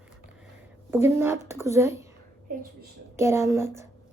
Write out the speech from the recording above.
Bugün ne yaptık Uzay? Hiçbir şey. Gel anlat.